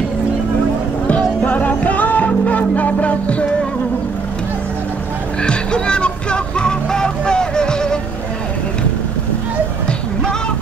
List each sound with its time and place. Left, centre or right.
1.0 s music: left
5.4 s music: centre